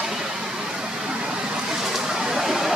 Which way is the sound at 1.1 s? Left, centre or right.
Right.